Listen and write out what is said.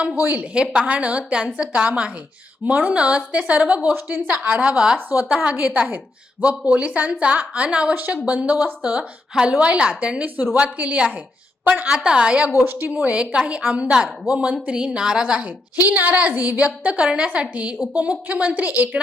होईल हे पाहणं त्यांचं काम आहे. म्हणूनच ते सर्व गोष्टींचा आढावा स्वतः घेत आहेत व पोलिसांचा अनावश्यक बंदोबस्त हलवायला त्यांनी सुरुवात केली आहे. पण आता या गोष्टीमुळे काही आमदार व मंत्री नाराज आहेत. ही नाराजी व्यक्त करण्यासाठी उपमुख्यमंत्री एकनाथ